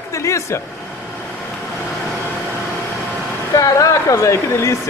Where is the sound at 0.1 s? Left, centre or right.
Left.